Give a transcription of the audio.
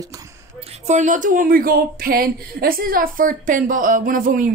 For another one, we got a pen. This is our third pen, but one of them we